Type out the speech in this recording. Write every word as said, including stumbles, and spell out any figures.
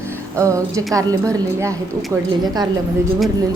जे कारले भरलेले आहेत, उकडलेल्या कारल्यामध्ये जे भरलेले.